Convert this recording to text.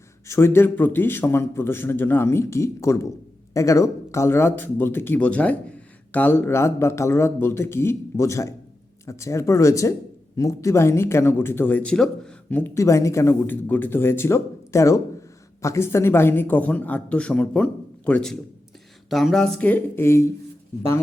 শহীদদের প্রতি সম্মান প্রদর্শনের জন্য আমি কি করব? 11, কালরাত বলতে কি বোঝায়? কাল রাত বা কালো রাত বলতে কি বোঝায়? আচ্ছা, এরপর রয়েছে মুক্তিবাহিনী কেন গঠিত হয়েছিল? মুক্তিবাহিনী কেন গঠিত হয়েছিল? 13, পাকিস্তানি বাহিনী কখন আত্মসমর্পণ করেছিল? তো আমরা আজকে এই বাংলা।